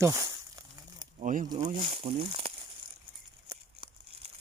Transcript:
Ito. Oh, yan. Oh, yan. Kunin mo.